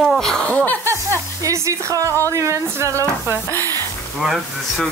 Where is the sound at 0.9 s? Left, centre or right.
Right.